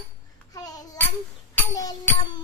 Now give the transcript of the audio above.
Hare Ram Hare Ram.